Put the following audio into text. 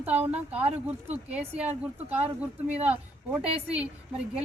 ఉన్నాం. కారు గుర్తు, కేసీఆర్ గుర్తు, కారు గుర్తు మీద ఓటేసి మరి.